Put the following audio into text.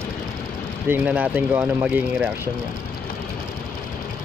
Tingnan natin kung ano magiging reaction niya.